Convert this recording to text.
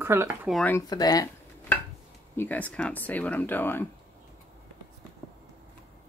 Acrylic pouring for that. You guys can't see what I'm doing.